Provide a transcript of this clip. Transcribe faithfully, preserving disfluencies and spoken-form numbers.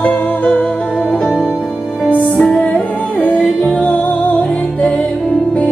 Señor, ten